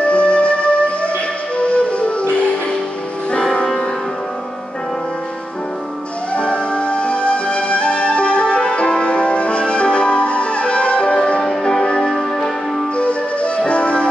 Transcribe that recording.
(no speech)